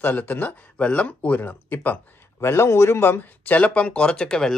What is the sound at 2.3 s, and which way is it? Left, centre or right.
Speech, left.